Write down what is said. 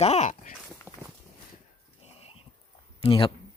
ก้า นี่ครับ